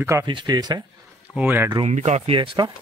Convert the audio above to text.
भी काफ़ी स्पेस है और हेडरूम भी काफ़ी है इसका।